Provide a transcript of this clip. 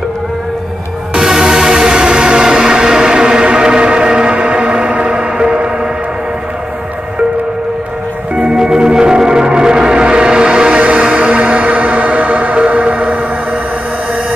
(no speech)